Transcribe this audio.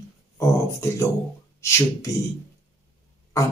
Of the law should be.